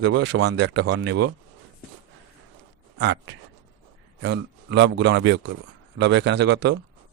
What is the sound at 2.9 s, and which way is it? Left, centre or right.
A man's voice, right.